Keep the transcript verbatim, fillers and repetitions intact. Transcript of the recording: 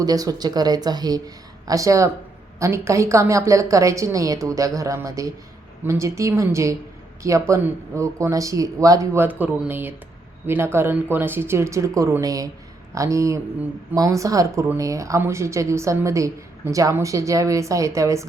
उद्या स्वच्छ करायचं आहे. अशा आणि काही कामे आपल्याला करायची नाही आहेत उद्या घरामध्ये. म्हणजे ती म्हणजे की आपण कोणाशी वादविवाद करू नयेत, विनाकारण कोणाशी चिडचिड करू नये आणि मांसाहार करू नये. अमावस्येच्या दिवसांमध्ये म्हणजे अमावस्या ज्या वेळेस आहे त्यावेळेस.